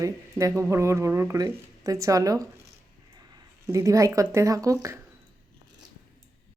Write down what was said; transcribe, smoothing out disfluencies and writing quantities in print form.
দেখো ভোর ভোর ভোর করে। তো চলো দিদিভাই করতে থাকুক।